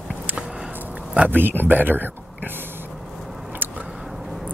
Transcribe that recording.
I've eaten better.